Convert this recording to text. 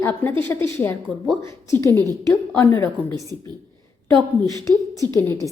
আপনাদের সাথে শেয়ার করব চিকেনের একটু অন্যরকম রেসিপি, টক মিষ্টি চিকেনের রেসিপি।